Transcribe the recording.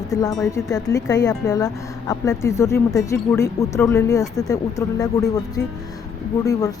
लावायची. त्यातली काही आपल्याला आपल्या तिजोरीमध्ये जी गुढी उतरवलेली असते त्या उतरवलेल्या गुढीवरची.